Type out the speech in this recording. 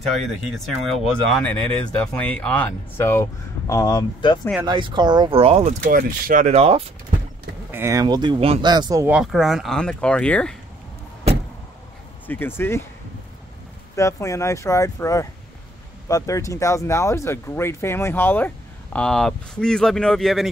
Tell you the heated steering wheel was on, and it is definitely on. So definitely a nice car overall. Let's go ahead and shut it off, and we'll do one last little walk around on the car here. So you can see, definitely a nice ride for about $13,000. A great family hauler. Please let me know if you have any